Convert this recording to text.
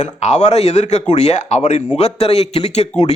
அவரை எதிர்க்கக்கூடிய, அவரின் முகத்திரையை கிழிக்கக்கூடிய.